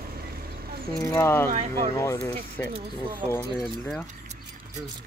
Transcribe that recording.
Neimen, har du sett noe så nydelig, ja?